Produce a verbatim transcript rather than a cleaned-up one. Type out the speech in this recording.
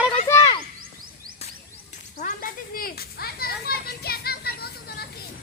কইছে? হ্যাঁ, আমরা দিছি।